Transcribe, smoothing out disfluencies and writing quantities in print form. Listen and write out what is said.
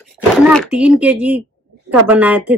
इतना 3 केजी का बनाए थे।